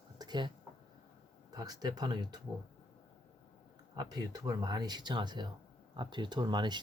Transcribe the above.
어떻게? 박스테파노 유튜브 앞에 유튜브를 많이 시청하세요. 앞에 유튜브를 많이.